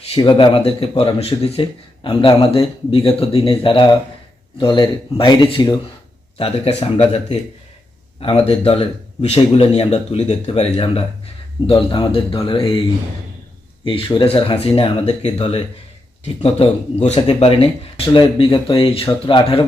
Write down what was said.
সেভাবে আমাদেরকে পরামর্শ দিচ্ছে। আমরা আমাদের বিগত দিনে যারা দলের বাইরে ছিল তাদের কাছে আমরা যাতে আমাদের দলের বিষয়গুলো নিয়ে আমরা তুলে ধরতে পারি যে আমরা আমাদের দলের এই স্বৈরাচার হাসিনা আমাদেরকে দলে ঠিকমতো গোছাতে পারেনি। আসলে বিগত এই 17-18